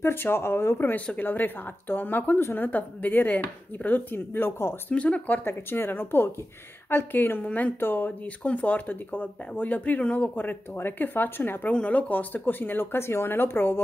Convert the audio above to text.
Perciò avevo promesso che l'avrei fatto, ma quando sono andata a vedere i prodotti low cost mi sono accorta che ce n'erano pochi, al che in un momento di sconforto dico: vabbè, voglio aprire un nuovo correttore, che faccio? Ne apro uno low cost, così nell'occasione lo provo.